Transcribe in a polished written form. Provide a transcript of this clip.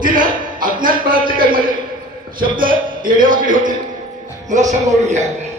तिनं अज्ञानपणाचे काही माझे शब्द येडेवाकडे होते, मला सांभाळून घ्या.